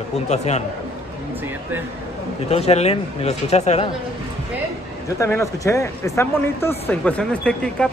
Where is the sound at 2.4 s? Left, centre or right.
Left.